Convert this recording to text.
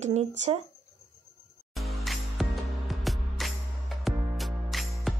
নিচ্ছে।